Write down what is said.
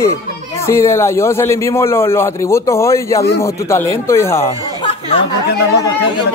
Sí, de la Jocelyn vimos los atributos hoy, ya vimos tu talento, hija.